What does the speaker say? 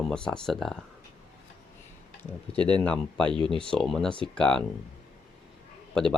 มศาสดา เพื่อจะได้นำไปโยนิโสมนสิการ ปฏิบัติ